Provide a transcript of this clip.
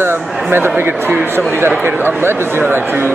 A mentor figure to some of these educators on Legends, you know, like to